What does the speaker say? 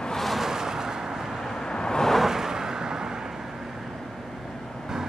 (no speech)